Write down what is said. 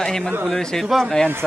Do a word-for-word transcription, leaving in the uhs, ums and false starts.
हेमंत फुले शेठ यांचा.